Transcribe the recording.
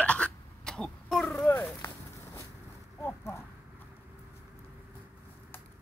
Hurray! Опа!